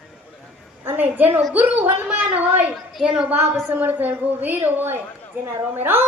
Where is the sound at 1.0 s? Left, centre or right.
Right.